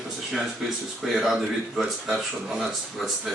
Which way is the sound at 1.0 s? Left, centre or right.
Centre.